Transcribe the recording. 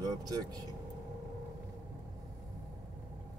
Do apteki.